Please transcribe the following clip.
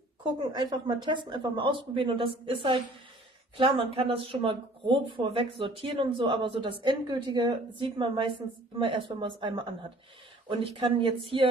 Gucken, einfach mal testen, einfach mal ausprobieren. Und das ist halt, klar, man kann das schon mal grob vorweg sortieren und so, aber so das Endgültige sieht man meistens immer erst, wenn man es einmal anhat. Und ich kann jetzt hier